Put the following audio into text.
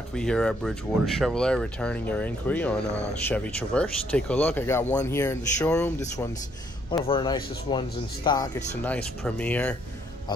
We here at Bridgewater Chevrolet returning your inquiry on Chevy Traverse. Take a look. I got one here in the showroom. This one's one of our nicest ones in stock. It's a nice Premier.